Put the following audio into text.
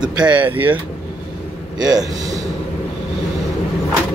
The pad here. Yes.